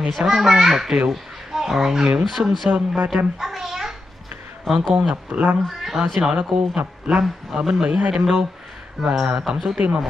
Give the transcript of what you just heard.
Ngày 6 tháng 3 1 triệu. Nguyễn Xuân Sơn 300. Cô Ngọc Lân, xin lỗi là cô Ngọc Lâm ở bên Mỹ 200 đô và tổng số tiền là.